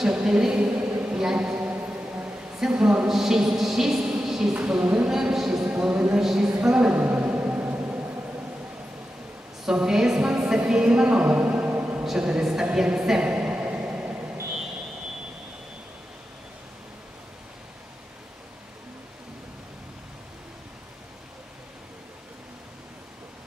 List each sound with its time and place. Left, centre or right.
0.0 s a woman's voice: centre
1.0 s a sound: centre
1.7 s chant: right
2.5 s a woman's voice: centre
4.1 s a sound: centre
4.6 s a woman's voice: right
5.1 s a woman's voice: centre
5.8 s a woman's voice: centre
7.1 s music: right
9.7 s a woman's voice: centre
11.7 s a sound: right
12.0 s a woman's voice: centre
13.7 s vehicle: right